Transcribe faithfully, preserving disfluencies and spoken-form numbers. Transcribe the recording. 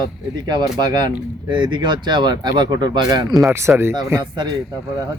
এদিকে আবার বাগান, এদিকে হচ্ছে আবার অ্যাভাকাডোর বাগান, নার্সারি, তারপর নার্সারি, তারপরে।